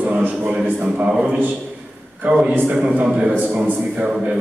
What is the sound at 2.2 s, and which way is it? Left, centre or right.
A man's voice, right.